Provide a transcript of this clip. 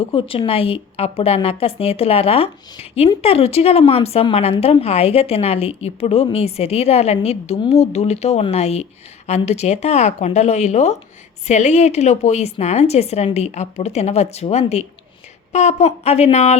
కూర్చున్నాయి. అప్పుడు ఆ నక్క, స్నేహితులారా, ఇంత రుచిగల మాంసం మనందరం హాయిగా తినాలి. ఇప్పుడు మీ శరీరాలన్నీ దుమ్ము ధూళితో ఉన్నాయి. అందుచేత ఆ కొండలోయలో సెలయేటిలో పోయి స్నానం చేసిరండి, అప్పుడు తినవచ్చు అంది. పాపం అవి 4.